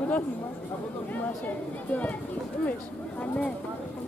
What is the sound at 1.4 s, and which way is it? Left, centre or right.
Speech, left.